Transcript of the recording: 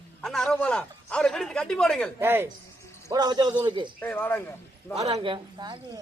அண்ணா அரவபாலா, அவரை பிடித்து கட்டி போடுங்கள். ஏய் போடா வச்சல தூணுக்கு. ஏய் வாடாங்க. வாடாங்க.